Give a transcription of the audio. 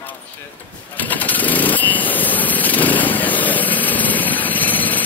Shit.